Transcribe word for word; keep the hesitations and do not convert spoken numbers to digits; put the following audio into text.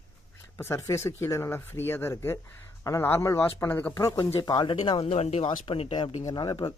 இப்போ சர்ஃபேஸு கீழே நல்லா ஃப்ரீயாக தான் இருக்குது. ஆனால் நார்மல் வாஷ் பண்ணதுக்கப்புறம் கொஞ்சம் இப்போ ஆல்ரெடி நான் வந்து வண்டி வாஷ் பண்ணிட்டேன் அப்படிங்கிறனால இப்போ.